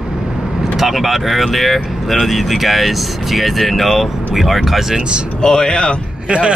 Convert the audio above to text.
Talking about earlier, little you guys, if you guys didn't know, we are cousins. Oh yeah.